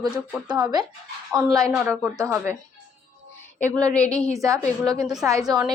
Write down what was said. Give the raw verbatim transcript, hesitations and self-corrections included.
যোগাযোগ করতে হবে, অনলাইন অর্ডার করতে হবে। এগুলো রেডি হিজাব, এগুলো কিন্তু সাইজে অনেক।